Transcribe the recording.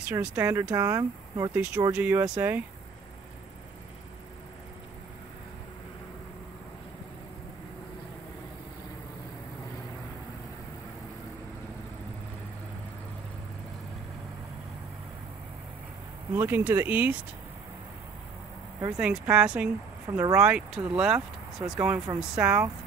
Eastern Standard Time, Northeast Georgia, USA. I'm looking to the east. Everything's passing from the right to the left, so it's going from south